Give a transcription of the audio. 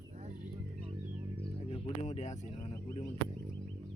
আগে ফুটি মুটি আছে, না না ফুটি মুটি নাই।